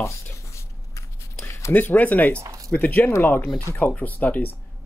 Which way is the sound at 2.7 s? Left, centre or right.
Left.